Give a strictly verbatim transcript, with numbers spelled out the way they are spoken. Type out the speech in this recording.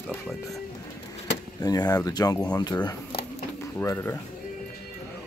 Stuff like that. Then you have the Jungle Hunter Predator.